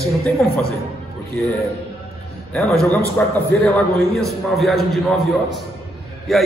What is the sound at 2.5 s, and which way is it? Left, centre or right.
Speech, centre.